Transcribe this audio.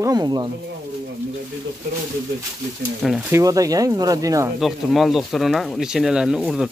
Urilganmi bularni? Urilgan. Nuraddin doktor urdirdi лечение. Mana Xivadagi Nuraddin doktor, mol doktorini лечения larini urdirib.